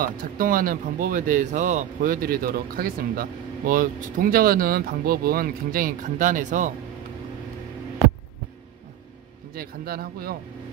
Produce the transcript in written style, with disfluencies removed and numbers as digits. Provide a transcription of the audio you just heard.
작동하는 방법에 대해서 보여드리도록 하겠습니다. 뭐 동작하는 방법은 굉장히 간단해서 굉장히 간단하고요.